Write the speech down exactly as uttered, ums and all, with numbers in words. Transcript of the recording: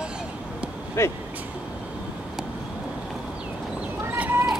Đi.